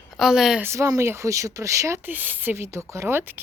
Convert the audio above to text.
Але з вами я хочу прощатись. Це відео коротке.